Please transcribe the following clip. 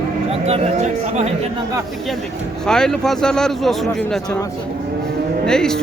Çek kardeş çek, sabah erkenden kalktık geldik. Hayırlı pazarlarınız olsun cümleten. Ne istiyorsunuz?